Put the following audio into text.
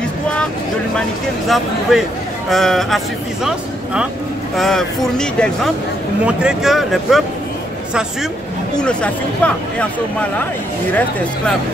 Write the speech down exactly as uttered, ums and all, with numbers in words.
L'histoire de l'humanité nous a prouvé euh, à suffisance, hein, euh, fourni d'exemples pour montrer que les peuples s'assument ou ne s'assument pas. Et en ce moment-là, ils restent esclaves.